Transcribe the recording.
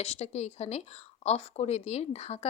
গ্যাসটাকে এখানে অফ করে দিয়ে ঢাকা।